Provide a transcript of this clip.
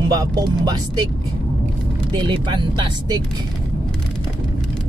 Bombastic, Telefantastic.